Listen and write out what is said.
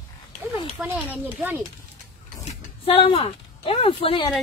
E ma nin fɔ ne ɲɛna, nin ye jɔn de ye? Salama, e ma nin fɔ ne ɲɛna.